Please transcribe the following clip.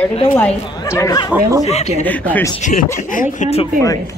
Dare to delight, dare to thrill, dare to play. LA County Fair.